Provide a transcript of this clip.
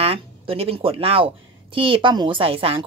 ตัวนี้เป็นขวดเหล้าที่ป้าหมูใส่สาร